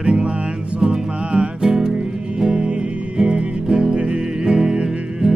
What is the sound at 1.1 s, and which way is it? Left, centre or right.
Music, right.